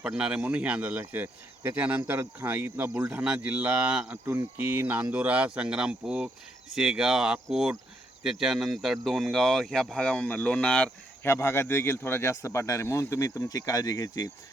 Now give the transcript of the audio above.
पडणार आहे, म्हणून हे अंदाज लक्ष. त्याच्यानंतर इथं बुलढाणा जिल्हा, टुनकी, नांदुरा, संग्रामपूर, शेगाव, अकोट, त्याच्यानंतर डोणगाव ह्या लोणार ह्या भागात देखील थोडा जास्त पडणार आहे, म्हणून तुम्ही तुमची काळजी घ्यायची.